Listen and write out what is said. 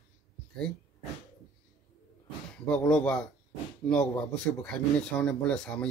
Khai bo ulo ba nok ba bwswk bo khaimani songni bole samai.